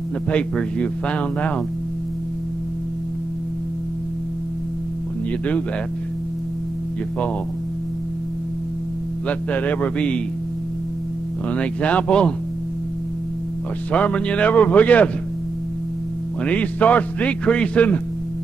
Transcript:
In the papers you found out. When you do that, you fall. Let that ever be an example, a sermon you never forget. When he starts decreasing,